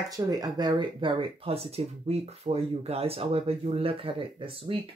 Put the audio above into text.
Actually a very, very positive week for you guys. However you look at it this week.